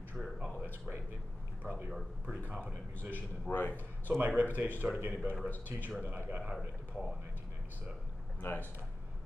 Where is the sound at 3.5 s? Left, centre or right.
Left.